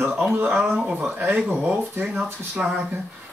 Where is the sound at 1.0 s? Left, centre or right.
Right.